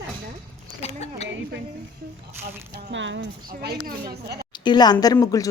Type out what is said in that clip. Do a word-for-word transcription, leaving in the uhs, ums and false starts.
ఇలా అందరి ముగ్గులు.